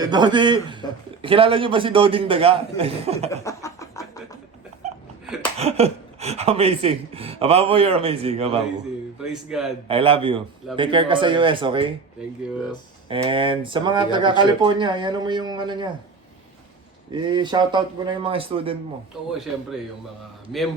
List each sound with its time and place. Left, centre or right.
0.0 s speech: centre
3.4 s a sound: centre
5.2 s a sound: centre
5.5 s speech: centre
9.2 s speech: centre
9.9 s speech: centre
13.1 s speech: centre
17.1 s speech: centre